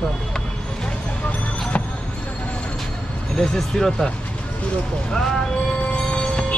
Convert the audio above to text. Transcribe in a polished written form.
এটা হচ্ছে স্থিরতা।